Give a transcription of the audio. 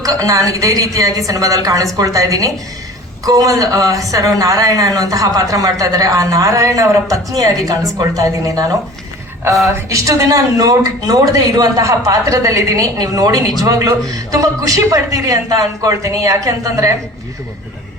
ನಾನು ಇದೇ ರೀತಿಯಾಗಿ ಸಿನಿಮಾದಲ್ಲಿ ಕಾಣಿಸ್ಕೊಳ್ತಾ ಇದ್ದೀನಿ. ಕೋಮಲ್ ಸರ್ ನಾರಾಯಣ ಅನ್ನುವಂತಹ ಪಾತ್ರ ಮಾಡ್ತಾ ಇದ್ದಾರೆ. ಆ ನಾರಾಯಣ ಅವರ ಪತ್ನಿಯಾಗಿ ಕಾಣಿಸ್ಕೊಳ್ತಾ ಇದ್ದೀನಿ ನಾನು. ಇಷ್ಟು ದಿನ ನೋಡದೆ ಇರುವಂತಹ ಪಾತ್ರದಲ್ಲಿದ್ದೀನಿ. ನೀವು ನೋಡಿ ನಿಜವಾಗ್ಲೂ ತುಂಬಾ ಖುಷಿ ಪಡ್ತೀರಿ ಅಂತ ಅನ್ಕೊಳ್ತೀನಿ. ಯಾಕೆ ಅಂತಂದ್ರೆ